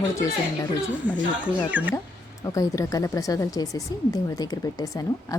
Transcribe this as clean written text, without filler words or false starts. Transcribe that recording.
కూడా చేశానండి ఆ రోజు. మరి ఎక్కువ కాకుండా ఒక 5 రకాల ప్రసాదాలు చేసేసి దేవుడి దగ్గర పెట్టేశాను.